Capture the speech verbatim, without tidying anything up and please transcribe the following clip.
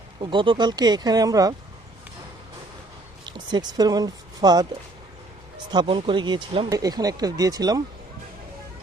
গতকালকে এখানে আমরা সেক্স ফেরোমন ফাঁদ স্থাপন করে গিয়েছিলাম, এখানে একটা দিয়েছিলাম।